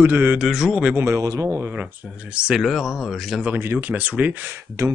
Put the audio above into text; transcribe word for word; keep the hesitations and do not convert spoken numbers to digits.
De, de jour, mais bon, malheureusement, euh, voilà, c'est l'heure, hein, je viens de voir une vidéo qui m'a saoulé, donc.